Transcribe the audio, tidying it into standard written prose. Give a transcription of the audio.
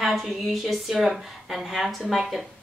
How to use your serum and how to make it.